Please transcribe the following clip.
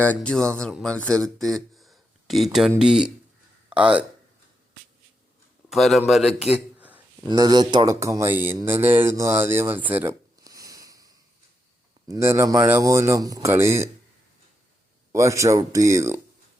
5 മത്സരത്തിൽ T20 പരമ്പരയ്ക്ക് ഇന്നലെ തുടക്കമായി. ഇന്നലെയായിരുന്നു ആദ്യ മത്സരം. ഇന്നലെ മഴ മൂലം കളി വാഷ് ഔട്ട് ചെയ്തു.